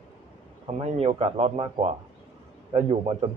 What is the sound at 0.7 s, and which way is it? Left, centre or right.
Speech, right.